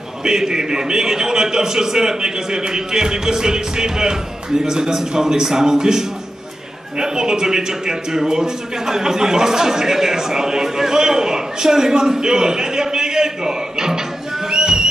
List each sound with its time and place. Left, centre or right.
0.2 s a man's voice: right